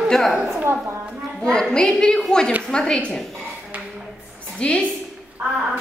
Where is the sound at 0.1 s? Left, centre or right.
Centre.